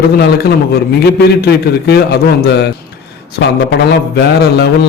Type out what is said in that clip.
பிறந்த நாளுக்கு நமக்கு ஒரு மிகப்பெரிய ட்ரீட் இருக்குது. அதுவும் அந்த படம்லாம் வேற லெவலில்.